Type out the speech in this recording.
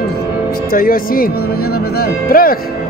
Está yo así. Mañana me da. Prag.